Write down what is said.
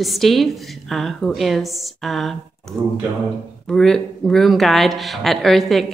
Steve, who is room guide at Earthic.